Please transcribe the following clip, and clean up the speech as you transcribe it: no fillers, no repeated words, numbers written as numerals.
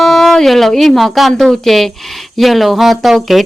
Yawg laus ib hmos kaj ntug ces yawg laus ho tau kev